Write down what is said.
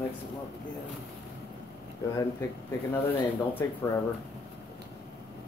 Mix them up again. Go ahead and pick another name. Don't take forever.